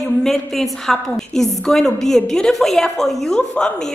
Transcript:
You made things happen. It's going to be a beautiful year for you, for me,